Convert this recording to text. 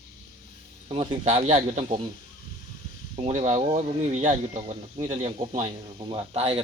ก็มาศึกษาวิทยายุทธนำผม ผมก็เลยว่าโอ้ยบ่มีวิทยายุทธดอก มีแต่เลี้ยงกบน้อย ผมว่าตายก็